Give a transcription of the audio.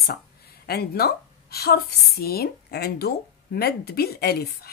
عندنا حرف السين عنده مد بالألف.